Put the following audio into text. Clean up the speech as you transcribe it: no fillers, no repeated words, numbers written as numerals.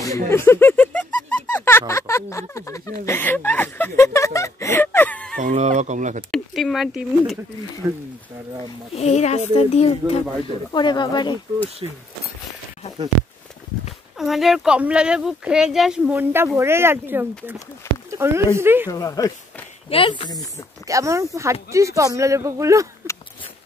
কমলা বাবা কমলা খাচ্ছে। টিমা টিম। এই রাস্তা দিয়ে উঠতে ওরে বাবারে। আমাদের কমলা লেবু খেয়ে যাস, মনটা ভরে যাচ্ছে। অনুশ্রী, কেমন খাচ্ছিস কমলা লেবুগুলো?